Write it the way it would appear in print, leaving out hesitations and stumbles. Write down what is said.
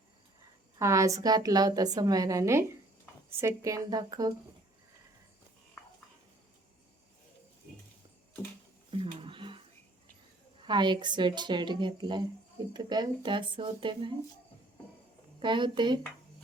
हा आज घातला होता समायराने. सेकंड दाखव. हा एक स्वेट शर्ट घेतलाय. इथं काय होतं, असं होते नाही, काय होते?